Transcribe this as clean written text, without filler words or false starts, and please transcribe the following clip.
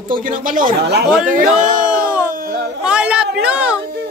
Ito na balon. Hala! Hala, blue!